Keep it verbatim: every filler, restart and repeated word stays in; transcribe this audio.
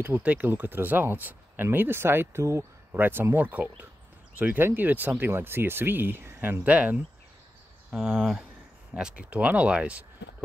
It will take a look at results and may decide to write some more code. So you can give it something like C S V and then, uh, ask it to analyze, to